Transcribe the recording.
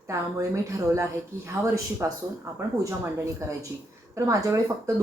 त्यामुळे मी ठरवलं आहे की ह्या वर्षीपासून आपण पूजा मांडणी करायची. तर माझ्यावेळी फक्त.